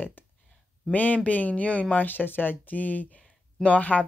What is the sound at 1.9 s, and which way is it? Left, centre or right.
Speech, left.